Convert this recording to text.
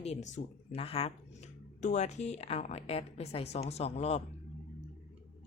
เด่นสุดนะคะ ตัวที่เอาแอดไปใส่2 2รอบ